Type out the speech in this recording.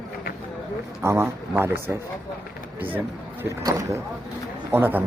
Ama maalesef bizim Türk halkı ona da.